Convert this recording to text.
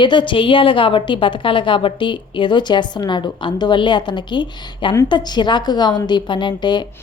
ఏదో చెయ్యాలి కాబట్టి, బతకాలి కాబట్టి ఏదో చేస్తున్నాడు. అందువల్లే అతనికి ఎంత చిరాకుగా ఉంది పని అంటే.